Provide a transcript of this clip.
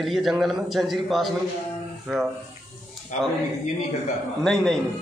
लिए जंगल में चेंचरी पास में। हाँ। ये नहीं खेलता? नहीं नहीं नहीं।